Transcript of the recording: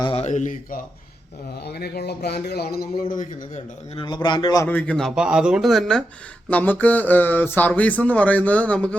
എലീക്ക, അങ്ങനെയൊക്കെയുള്ള ബ്രാൻഡുകളാണ് നമ്മളിവിടെ വിൽക്കുന്നത്. കണ്ടോ, ഇങ്ങനെയുള്ള ബ്രാൻഡുകളാണ് വിൽക്കുന്നത്. അപ്പോൾ അതുകൊണ്ട് തന്നെ നമുക്ക് സർവീസ് എന്ന് പറയുന്നത് നമുക്ക്